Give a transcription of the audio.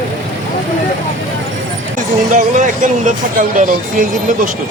হুন্ডাগুলো একখান হুন্ডার চাকা উড়ানো সিএনজির দোষ।